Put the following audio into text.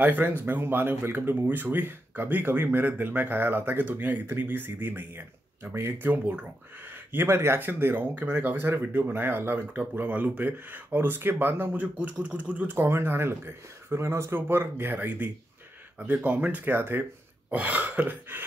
Hi friends, मैं हूं मानव। Welcome to movie शूवी। कभी कभी मेरे दिल में ख्याल आता है कि दुनिया इतनी भी सीधी नहीं है। अब मैं ये क्यों बोल रहा हूँ, ये मैं रिएक्शन दे रहा हूँ कि मैंने काफ़ी सारे वीडियो बनाए अला वैकुंठपुरमुलो पे, और उसके बाद ना मुझे कुछ कुछ कुछ कुछ कुछ कमेंट्स आने लग गए। फिर मैंने उसके ऊपर गहराई दी। अब ये कमेंट्स क्या थे और